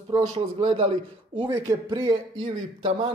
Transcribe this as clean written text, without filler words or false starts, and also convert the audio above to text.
Prošlost gledali, uvijek je prije ili taman.